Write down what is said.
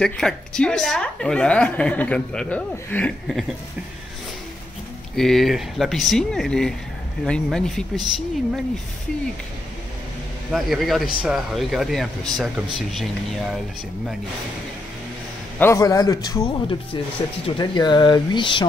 Cactus. Hola. Hola, encantado. Et la piscine, elle a une magnifique piscine, magnifique. Là, et regardez ça, regardez un peu ça comme c'est génial, c'est magnifique. Alors voilà le tour de ce petit hôtel. Il y a 8 chambres.